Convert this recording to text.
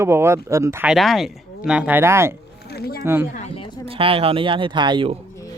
ก็บอกว่าถ่ายได้นะถ่ายได้ อนุญาตให้ถ่ายแล้วใช่ไหม ใช่เขาอนุญาตให้ถ่ายอยู่